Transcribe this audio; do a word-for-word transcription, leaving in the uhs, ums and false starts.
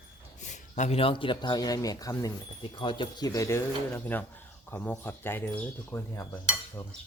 มาพี่น้องกินกับเท้าอีไนเมียคำหนึ่งแล้วก็สิขอจบคลิปเลยเด้อนะพี่น้องขอโมกขอบใจเด้อทุกคนที่รับเบิ่งรับชม